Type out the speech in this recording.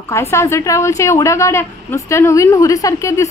काय साजं ट्रॅव्हलच्या एवढ्या गाड्या नुसत्या नवीन मोहरीसारख्या.